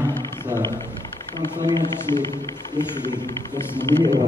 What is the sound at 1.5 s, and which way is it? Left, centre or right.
Speech, left.